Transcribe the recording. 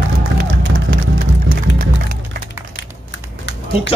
복자.